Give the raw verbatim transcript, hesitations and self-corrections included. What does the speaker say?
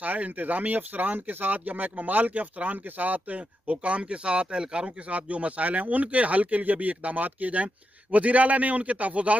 इंतज़ामी अफसरान के साथ या महकमा माल के अफसरान के साथ, हुकाम के साथ, एहलकारों के साथ जो मसाइल हैं, उनके हल के लिए भी इकदाम किए जाएँ। वज़ीर आला ने उनके तहफ़्फ़ुज़ात।